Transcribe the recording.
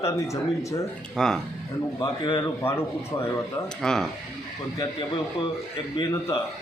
ની જમીન છે. એનું બાકી રહેલું ભાડું પૂછવા આવ્યા હતા. પણ ત્યાં ટેબલ ઉપર એક બેન હતા.